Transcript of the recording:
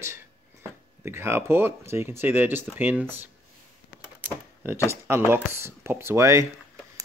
The carport, so you can see there just the pins, and it just unlocks, pops away.